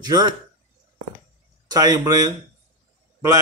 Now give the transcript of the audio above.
Jerk, Italian blend, black.